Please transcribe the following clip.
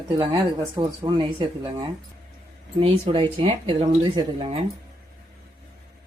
சேர்த்துக்கலாங்க. அதுக்கு ஃபஸ்ட்டு ஒரு ஸ்பூன் நெய் சேர்த்துக்கலாங்க. நெய் சூடாயிடுச்சுங்க. இதில் முந்திரி சேர்த்துக்கலாங்க.